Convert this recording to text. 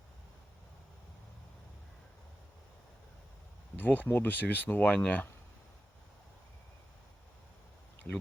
Двох модусів існування.